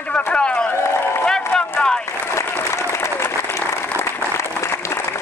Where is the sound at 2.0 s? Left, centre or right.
Left.